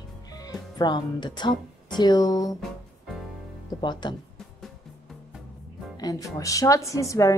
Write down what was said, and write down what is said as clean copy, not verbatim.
from the top till the bottom. And for shorts, he's wearing